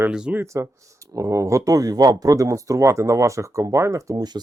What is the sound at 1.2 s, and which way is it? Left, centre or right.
Speech, right.